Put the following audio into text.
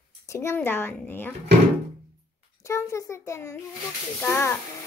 지금 나왔네요. 처음 샀을 때는 햄고기가